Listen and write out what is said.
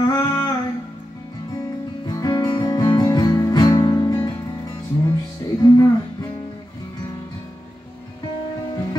So won't you stay the night?